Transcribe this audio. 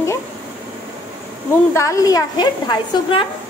मूंग दाल लिया है 250 ग्राम।